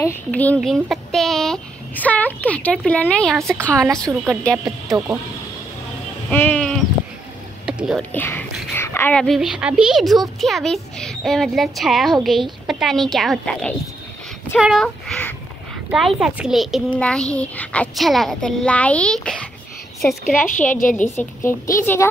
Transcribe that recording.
Green green पत्ते हैं। सारा कैटरपिलर ने यहाँ से खाना शुरू कर दिया पत्तों को। टकली हो रही है। और अभी धूप थी, अभी मतलब छाया हो गई, पता नहीं क्या होता गाइस। छोड़ो गाइस, आज के लिए इतना ही। अच्छा लगा तो like, subscribe, share जल्दी से कर दीजिएगा।